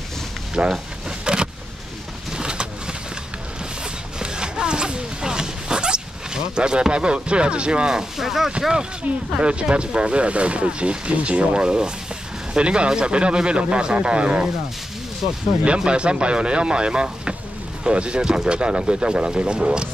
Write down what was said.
来。来500个，最后一箱啊！一包一包买来，提钱提钱予我落。欸，恁敢人食袂了，欲买200、300的无？200、300有人要买吗？好啊，这种藏起来，等下人家点过，人家拢无啊。